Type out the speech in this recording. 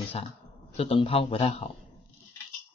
闪，这灯泡不太好。